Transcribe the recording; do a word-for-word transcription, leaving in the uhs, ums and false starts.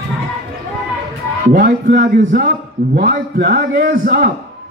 White flag is up. White flag is up.